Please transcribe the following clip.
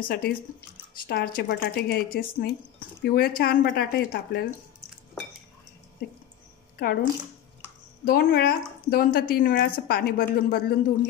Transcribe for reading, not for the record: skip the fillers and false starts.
साठी स्टारचे बटाटे घ्यायचेच नाही. पिवळे छान बटाटे आहेत आपल्याला, ते काढून 2 ते 3 वेळा असं पाणी बदलून बदलून धुवून.